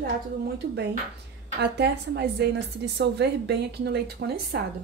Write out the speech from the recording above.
Misturar tudo muito bem, até essa maisena se dissolver bem aqui no leite condensado.